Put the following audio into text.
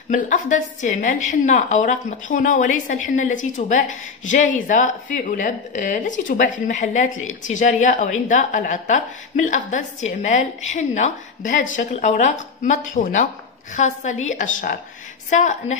من الأفضل استعمال حنة أوراق مطحونة وليس الحنة التي تباع جاهزة في علب التي تباع في المحلات التجارية أو عند العطار. من الأفضل استعمال حنة بهذا الشكل، أوراق مطحونة خاصة للشعر.